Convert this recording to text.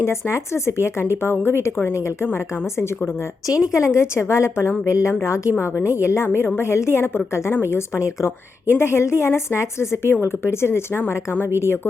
இந்த ஸ்நாக்ஸ் ரெசிபியை கண்டிப்பாக உங்கள் வீட்டு குழந்தைங்களுக்கு மறக்காமல் செஞ்சு கொடுங்க. சீனிக்கிழங்கு, செவ்வாழைப்பழம், வெல்லம், ராகி மாவுன்னு எல்லாமே ரொம்ப ஹெல்த்தியான பொருட்கள் தான் நம்ம யூஸ் பண்ணியிருக்கிறோம். இந்த ஹெல்த்தியான ஸ்நாக்ஸ் ரெசிபி உங்களுக்கு பிடிச்சிருந்துச்சுன்னா மறக்காமல் வீடியோக்கு